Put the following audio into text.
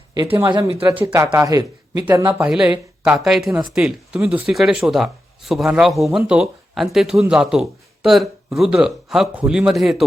येथे माझ्या मित्राचे काका आहेत, मी त्यांना पाहिलंय, काका येथे नसतील, तुम्ही दुसरीकडे शोधा. सुभानराव हो म्हणतो आणि तेथून जातो. तर रुद्र हा खोलीमध्ये येतो.